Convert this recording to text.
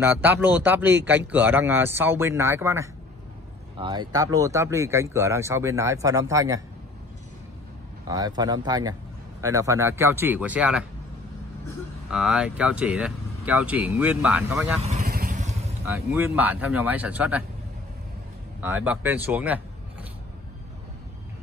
Là táp lô táp ly cánh cửa đằng sau bên lái các bác này. Đấy, táp lô táp ly cánh cửa đằng sau bên lái, phần âm thanh này. Đấy, phần âm thanh này. Đây là phần keo chỉ của xe này. Đấy, keo chỉ này, keo chỉ nguyên bản các bác nhá. Đấy, nguyên bản theo nhà máy sản xuất này. Đấy, bậc lên xuống này.